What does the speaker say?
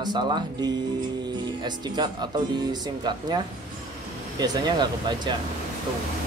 Masalah di SD card atau di SIM cardnya biasanya nggak kebaca tuh.